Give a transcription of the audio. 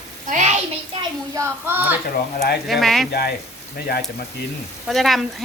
เฮ้ย ไม่ใช่หมูยอคอ ไม่ได้ฉลองอะไรจะ ใช่ไหม คุณยายแม่ยายจะมากิน ก็จะทำ